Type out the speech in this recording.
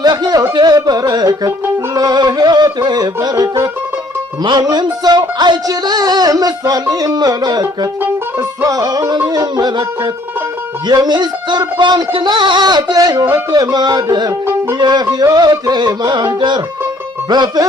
ለሕይወቴ በረከት፣ ለሕይወቴ በረከት። ማንም ሰው አይችልም እሷን ሊመለከት፣ እሷን ሊመለከት። የሚስጥር ባንክ ናት የሕይወቴ ማደር፣ የሕይወቴ ማህደር።